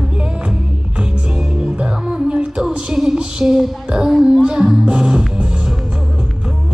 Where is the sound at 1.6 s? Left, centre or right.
Centre.